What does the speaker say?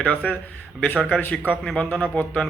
এটা হচ্ছে বেসরকারি শিক্ষক নিবন্ধন ও প্রত্যয়ন।